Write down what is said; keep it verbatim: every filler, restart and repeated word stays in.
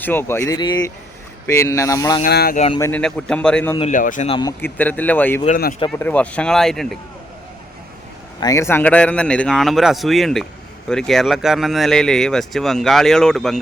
നോക്കുക. ഇതിൽ പിന്നെ നമ്മളങ്ങനെ ഗവൺമെൻറ്റിൻ്റെ കുറ്റം പറയുന്നൊന്നുമില്ല. പക്ഷേ നമുക്ക് ഇത്തരത്തിലുള്ള വൈബുകൾ നഷ്ടപ്പെട്ടൊരു വർഷങ്ങളായിട്ടുണ്ട്. ഭയങ്കര സങ്കടകരം തന്നെ. ഇത് കാണുമ്പോൾ ഒരു അസൂയുണ്ട് ഒരു കേരളക്കാരനെന്ന നിലയിൽ വെസ്റ്റ് ബംഗാളികളോട്. ബംഗാ.